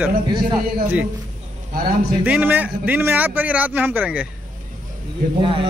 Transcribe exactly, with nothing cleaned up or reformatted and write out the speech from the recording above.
थोड़ा पीछे रहिएगा जी। आराम से। दिन में दिन में आप करिए, रात में हम करेंगे। ये कौन?